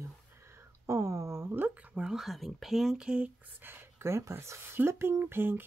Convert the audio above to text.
Oh, look, we're all having pancakes. Grandpa's flipping pancakes.